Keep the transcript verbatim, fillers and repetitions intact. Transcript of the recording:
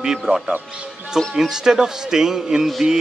Be brought up. So instead of staying in the